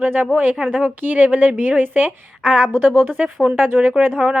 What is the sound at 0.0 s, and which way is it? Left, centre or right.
A woman's voice, right.